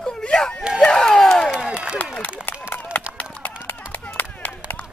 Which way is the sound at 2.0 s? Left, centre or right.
Left.